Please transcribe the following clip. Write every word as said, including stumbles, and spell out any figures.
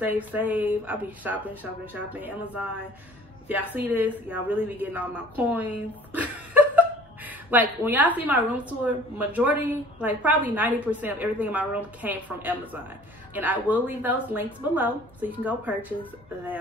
Save, save. I be shopping, shopping, shopping. Amazon. If y'all see this, y'all really be getting all my coins. Like, when y'all see my room tour, majority, like probably ninety percent of everything in my room came from Amazon. And I will leave those links below so you can go purchase them.